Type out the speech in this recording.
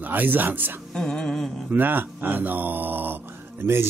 会津藩さん。な、明治。